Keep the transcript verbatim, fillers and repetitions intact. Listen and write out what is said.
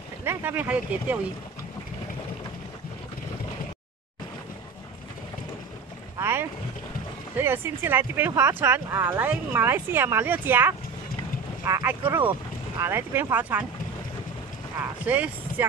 来，那边还有给钓鱼。来，谁有兴趣来这边划船啊？来马来西亚马六甲啊，爱格鲁啊，来这边划船啊，谁想？